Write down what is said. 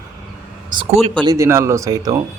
School పని దినాల్లో సైతం.